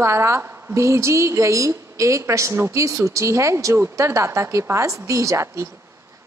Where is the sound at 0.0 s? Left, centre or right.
Right.